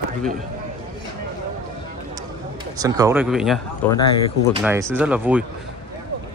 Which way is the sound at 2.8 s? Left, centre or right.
Centre.